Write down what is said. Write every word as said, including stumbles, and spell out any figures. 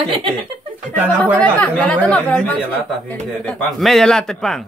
Está en la juega, media lata, no, pero media lata de pan. Media lata de pan.